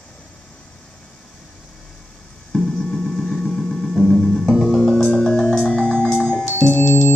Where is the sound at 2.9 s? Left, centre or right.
Centre.